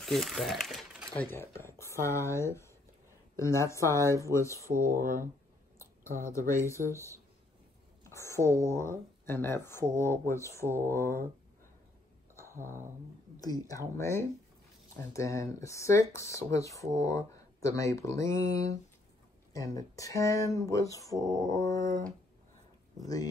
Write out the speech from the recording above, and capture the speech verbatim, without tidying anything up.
Get back. I got back five. And that five was for uh, the razors. Four, and that four was for um, the Almay. And then the six was for the Maybelline. And the ten was for the